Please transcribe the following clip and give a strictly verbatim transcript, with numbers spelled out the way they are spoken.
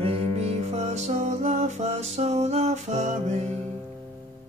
Re mi fa sol la fa sol la fa re。